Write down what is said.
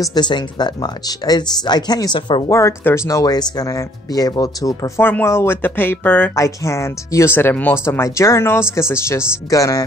Use this ink that much. I can't use it for work. There's no way it's gonna be able to perform well with the paper. I can't use it in most of my journals because it's just gonna